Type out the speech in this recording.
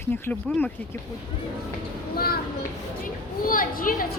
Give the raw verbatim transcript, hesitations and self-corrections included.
Їхніх любимих, які хочуть. Ладно. О, девочки.